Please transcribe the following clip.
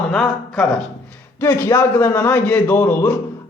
Kadar. Diyor ki yargılarından hangileri doğru olur?